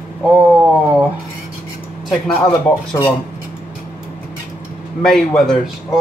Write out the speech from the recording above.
Oh, taking that other boxer on. Mayweather's.